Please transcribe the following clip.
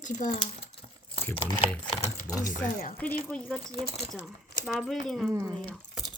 집어요. 그게 뭔데, 사라? 뭐 한 거야? 있어요. 그리고 이것도 예쁘죠? 마블링한 거예요.